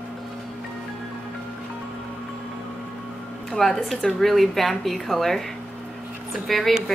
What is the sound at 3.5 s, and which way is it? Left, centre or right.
A woman's voice, centre.